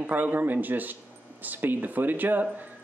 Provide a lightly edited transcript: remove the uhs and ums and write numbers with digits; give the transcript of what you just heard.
Program and just speed the footage up.